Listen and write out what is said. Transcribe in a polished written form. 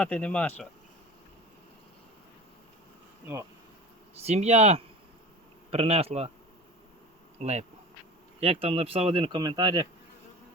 Нема що. О. Сім'я принесла липу. Як там написав один в коментарях,